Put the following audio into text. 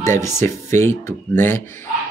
Deve ser feito, né?